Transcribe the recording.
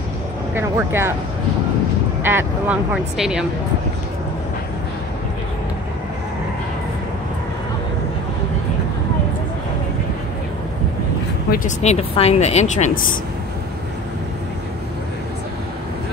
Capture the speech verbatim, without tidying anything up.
We're gonna work out at the Longhorn Stadium. We just need to find the entrance.